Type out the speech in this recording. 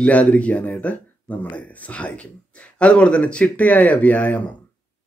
ഇല്ലാതിരിക്കാനായിട്ട് നമ്മളെ സഹായിക്കും. അതുപോലെ തന്നെ ചിട്ടയായ വ്യായാമം.